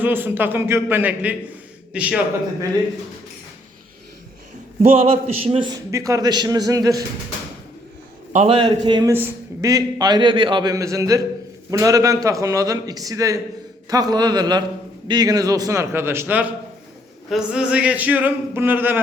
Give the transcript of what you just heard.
Olsun, takım gökbenekli, dişi arka tepeli. Bu alat dişimiz bir kardeşimizindir. Alay erkeğimiz bir ayrı bir abimizindir. Bunları ben takımladım. İkisi de taklalıdırlar. Bilginiz olsun arkadaşlar. Hızlı hızlı geçiyorum. Bunları da ben